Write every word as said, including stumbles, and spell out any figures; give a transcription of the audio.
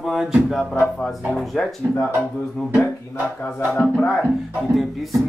Bandida pra fazer um jet, dá um dois no beck na casa da praia, que tem piscina.